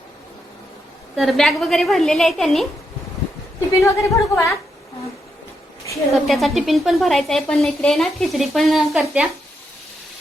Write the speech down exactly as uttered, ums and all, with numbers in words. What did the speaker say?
तर बॅग वगैरे भरलेली आहे त्यांनी. टिफिन वगैरे भरू का बाळा? तर त्याचा टिफिन पण भरायचा आहे, पण इकडे ना खिचडी पण करत्या.